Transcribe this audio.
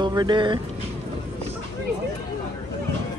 Over there.